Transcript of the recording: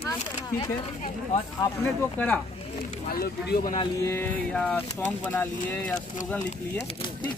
ठीक है। और आपने जो करा, मान लो वीडियो बना लिए या सॉन्ग बना लिए या स्लोगन लिख लिए, ठीक।